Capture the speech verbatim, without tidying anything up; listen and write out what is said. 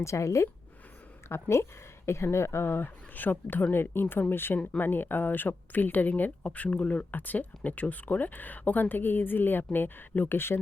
চাইলে আপনি এখানে সব ধরনের ইনফরমেশন, মানে সব ফিল্টারিংয়ের অপশনগুলো আছে, আপনি চুজ করে ওখান থেকে ইজিলি আপনি লোকেশন।